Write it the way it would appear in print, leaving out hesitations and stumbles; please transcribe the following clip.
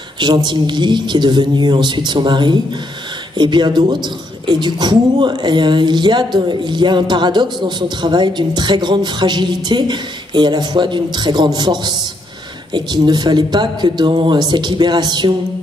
Jean Tinguely, qui est devenu ensuite son mari, et bien d'autres. Et du coup, il y a un paradoxe dans son travail d'une très grande fragilité et à la fois d'une très grande force. Et qu'il ne fallait pas que dans cette libération